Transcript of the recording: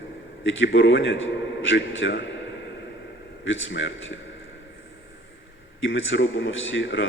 які боронять життя від смерті. І ми це робимо всі разом.